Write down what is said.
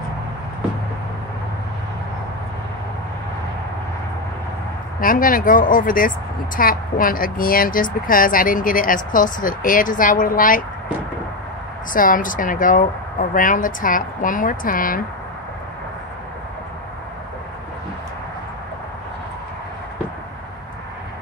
Now I'm going to go over this top one again just because I didn't get it as close to the edge as I would have liked. So I'm just going to go around the top one more time.